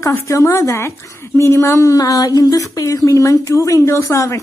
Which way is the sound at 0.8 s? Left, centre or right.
Left.